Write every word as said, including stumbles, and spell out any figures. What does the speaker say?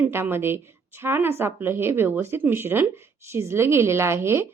मिनिटांमध्ये छान असं आपलं हे व्यवस्थित मिश्रण शिजलं गेलेलं आहे.